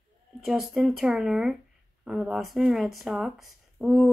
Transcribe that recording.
Justin Turner on the Boston Red Sox. Ooh.